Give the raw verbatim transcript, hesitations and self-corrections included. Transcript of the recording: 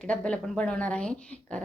डब्याला पण बनवणार आहे, कारण.